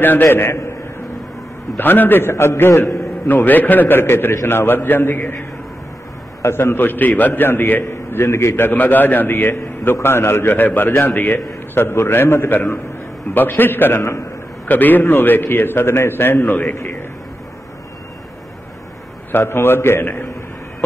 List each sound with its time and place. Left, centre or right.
0.0 s a man's voice: left
1.8 s a man's voice: left
2.3 s a man's voice: left
3.3 s a man's voice: left
6.4 s a man's voice: left
19.3 s a man's voice: left